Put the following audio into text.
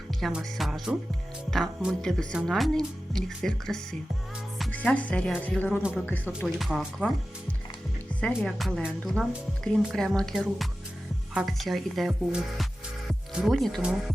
Для масажу та мультифункціональний еліксир краси. Вся серія з гіалуроновою кислотою Аква, серія Календула, крім крема для рук. Акція йде у грудні, тому